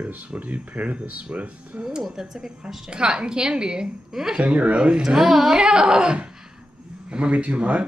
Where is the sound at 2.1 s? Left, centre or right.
Centre.